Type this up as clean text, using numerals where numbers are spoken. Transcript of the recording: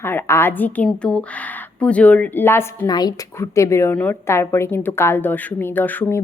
আর আজই কিন্তু পুজোর লাস্ট নাইট ঘুরতে বেরোনোর, তারপরে কিন্তু কাল দশমী। দশমী।